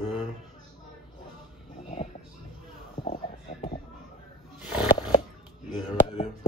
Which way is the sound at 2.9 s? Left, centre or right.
Centre.